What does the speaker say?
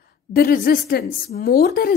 The resistance, more the